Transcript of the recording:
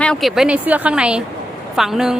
ให้เอาเก็บไว้ในเสื้อข้างในฝั่งหนึ่ง